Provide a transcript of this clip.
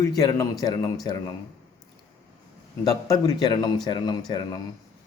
చరణం శరణం శరణం. దత్తగురు చరణం శరణం శరణం.